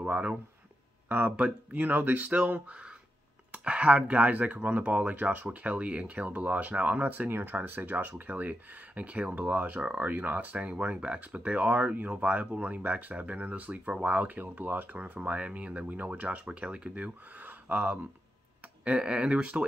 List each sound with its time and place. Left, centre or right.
0.0 s speech: right
1.0 s a sound: right
1.3 s speech: right
7.2 s speech: right
18.9 s speech: right